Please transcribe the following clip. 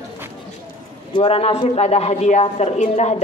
Juara nasyid ada hadiah terindah.